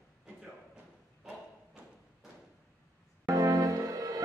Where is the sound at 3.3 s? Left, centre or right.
Right.